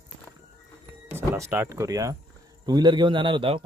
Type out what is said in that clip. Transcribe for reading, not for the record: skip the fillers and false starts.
चला स्टार्ट करूया. Two wheeler घेऊन जाणार होता.